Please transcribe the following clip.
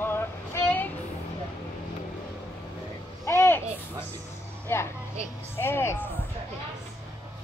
X. X. Yeah. X. X.